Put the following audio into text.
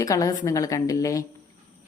Colours നിങ്ങൾ കണ്ടില്ലേ?